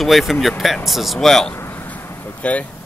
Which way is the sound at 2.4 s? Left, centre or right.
Left.